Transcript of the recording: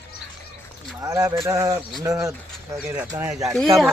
મારા બેટા ભૂંડ રહેતા નહીં ઝાટકા.